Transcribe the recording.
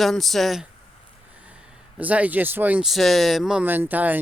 Zajdzie słońce momentalnie.